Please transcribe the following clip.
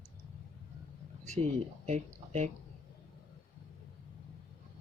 4xx.